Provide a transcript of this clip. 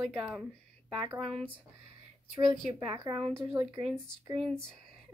Like backgrounds. It's really cute backgrounds. There's like green screens.